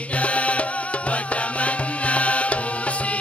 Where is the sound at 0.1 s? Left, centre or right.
Left.